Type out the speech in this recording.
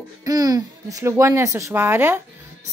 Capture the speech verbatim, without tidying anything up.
Mm, iš ligoninės išvarė.